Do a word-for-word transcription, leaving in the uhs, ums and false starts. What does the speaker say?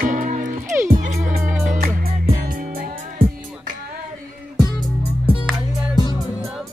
Hey, girl.